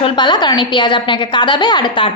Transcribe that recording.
পালা, কারণ এই পেঁয়াজ আপনাকে কাঁদাবে আর তার।